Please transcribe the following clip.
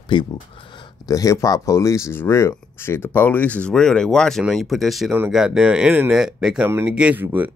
People. The hip-hop police is real. Shit, the police is real. They watching, man. You put that shit on the goddamn internet, they coming to get you. But